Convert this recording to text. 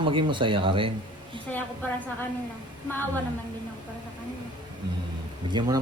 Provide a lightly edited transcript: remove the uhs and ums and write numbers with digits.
Maging masaya ka rin. Masaya ako para sa kanila. Maawa naman din ako para sa kanila. Bigyan mo ng